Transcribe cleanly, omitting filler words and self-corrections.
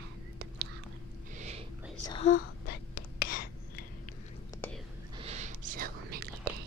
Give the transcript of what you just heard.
And the flower. It was all put together through so many days.